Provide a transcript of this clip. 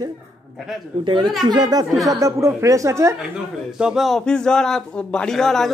উঠে গেছে। তুষারদা পুরো ফ্রেশ আছে, তবে অফিস যাওয়ার বাড়ি যাওয়ার আগে।